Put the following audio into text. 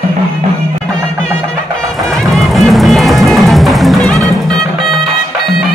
(no speech)